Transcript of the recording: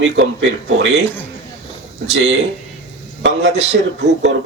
ভূমিকম্পের পরে যে বাংলাদেশের ভূগর্ভ।